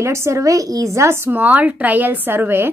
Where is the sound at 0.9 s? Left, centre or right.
Right.